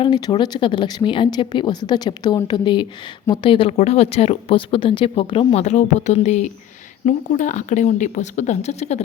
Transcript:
చూడొచ్చు కదా లక్ష్మి అని చెప్పి వసుధ చెప్తూ ఉంటుంది. ముత్తైదులు కూడా వచ్చారు. పసుపు దంచే ప్రోగ్రాం మొదలవబోతుంది. నువ్వు కూడా అక్కడే ఉండి పసుపు దంచొచ్చు కదా.